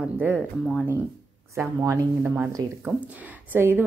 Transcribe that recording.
வந்து மார்னிங் இந்த மாதிரி இருக்கும். ஸோ இது.